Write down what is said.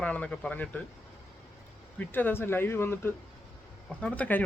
ആണെന്നൊക്കെ പറഞ്ഞിട്ട് പിറ്റേ ദിവസം ലൈവ് വന്നിട്ട് ഒന്നാമത്തെ കാര്യം.